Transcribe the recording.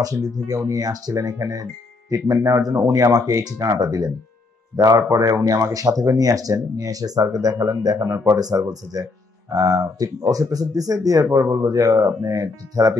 নরসিংদী থেকে উনি আসছিলেন এখানে ট্রিটমেন্ট নেওয়ার জন্য। উনি আমাকে এই ঠিকানাটা দিলেন। দেওয়ার পরে উনি আমাকে সাথে করে নিয়ে আসছেন। নিয়ে এসে স্যারকে দেখালেন। দেখানোর পরে স্যার বলছে যে ওষুধ টষুধ দিছে, দিয়ে পরে বললো যে আপনি থেরাপি।